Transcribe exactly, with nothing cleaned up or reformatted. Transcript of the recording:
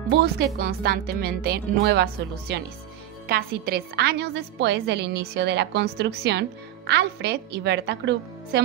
Busque constantemente nuevas soluciones. Casi tres años después del inicio de la construcción, Alfred y Bertha Krupp se